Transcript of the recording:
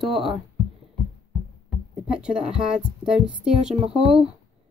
Daughter. The picture that I had downstairs in my hall.